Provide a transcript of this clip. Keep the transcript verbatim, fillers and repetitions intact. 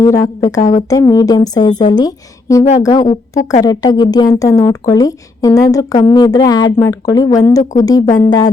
ನೀರು ಹಾಕಬೇಕಾಗುತ್ತೆ ಮೀಡಿಯಮ್ ಸೈಜಲ್ಲಿ. ಇವಾಗ ಉಪ್ಪು ಕರೆಕ್ಟಾಗಿದೆಯಾ ಅಂತ ನೋಡ್ಕೊಳ್ಳಿ. ಏನಾದರೂ ಕಮ್ಮಿ ಇದ್ದರೆ ಆ್ಯಡ್ ಮಾಡ್ಕೊಳ್ಳಿ. ಒಂದು ಕುದಿ ಬಂದಾದ.